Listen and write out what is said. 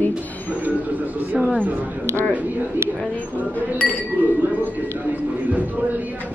So nice. Are these?